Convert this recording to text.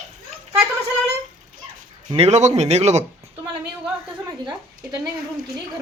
काय तमाशा लावलाय? निघलो बघ, मी निघलो बघ. तुम्हाला मी उगा कसं माहिती का, इथं नवीन रूम केली घर.